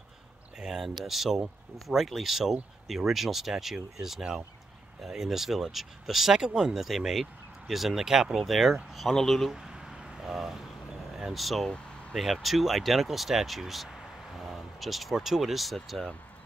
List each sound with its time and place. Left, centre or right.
0.6 s speech: centre
9.6 s vehicle: centre
11.1 s speech: centre